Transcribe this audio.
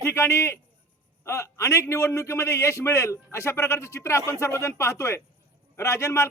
ठिकाणी अनेक निवडणुकीमध्ये यश मिळेल अशा प्रकारचं चित्र आपण सर्वजण पाहतोय. राजन.